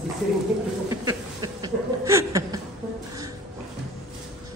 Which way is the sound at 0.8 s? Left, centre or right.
Centre.